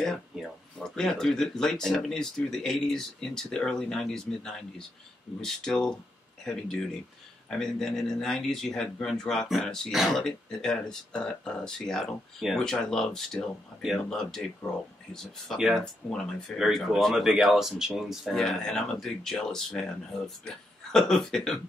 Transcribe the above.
You know, Yeah, through the late 70s, through the 80s, into the early 90s, mid 90s. It was still heavy duty. I mean, then in the 90s, you had grunge rock out of Seattle, which I love still. I mean, I love Dave Grohl. He's a fucking one of my favorite. Very cool. I'm a big Alice in Chains fan. Yeah, and I'm a big Jealous fan of him.